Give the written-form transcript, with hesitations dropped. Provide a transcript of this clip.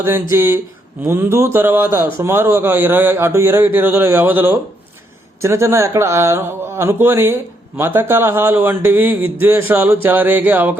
నుంచి ముందు తర్వాత సుమారు ఒక 20 అటు 20 ఇటు 20 రోజుల వ్యవధిలో చిన్న చిన్న ఎక్కడ అనుకోని మత కలహాలు వంటివి, విద్వేషాలు చెలరేగే అవకాశం.